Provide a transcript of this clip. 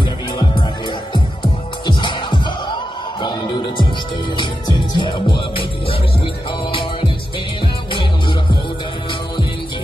Whatever you like right here. Gonna do the two-step, 10 boy, sweetheart, and spin I will do the hold down and get.